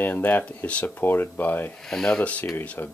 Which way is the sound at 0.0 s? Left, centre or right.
Left.